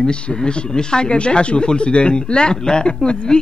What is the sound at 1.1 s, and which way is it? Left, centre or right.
A man's voice, left.